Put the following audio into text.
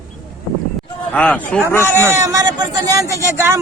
હા, શું પ્રશ્ન? અમારે પ્રશ્ન એમ છે કે ગામ.